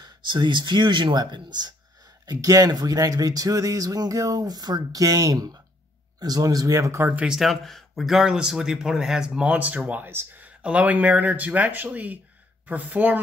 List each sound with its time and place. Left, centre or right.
0.0 s speech: right
2.2 s speech: right
7.2 s speech: centre
9.5 s speech: right